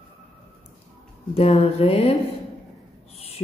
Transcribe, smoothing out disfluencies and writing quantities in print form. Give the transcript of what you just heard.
D'un rêve.